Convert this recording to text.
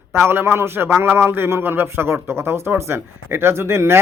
তাহলে মানুষে বাংলা মাল দিয়ে মনে করেন ব্যবসা করতো, কথা বুঝতে পারছেন? এটা যদি।